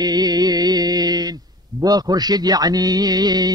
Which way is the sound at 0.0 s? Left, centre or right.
Right.